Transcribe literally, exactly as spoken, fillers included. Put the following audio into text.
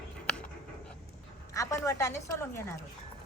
आपण वाटाणे सोलून घेणार आहोत.